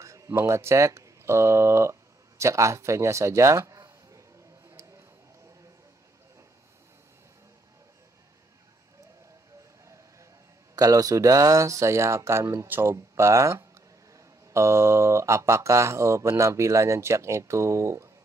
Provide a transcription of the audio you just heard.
mengecek cek AV-nya saja. Kalau sudah, saya akan mencoba apakah penampilannya jack itu.